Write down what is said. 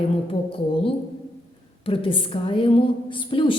По колу, притискаємо, сплющуємо.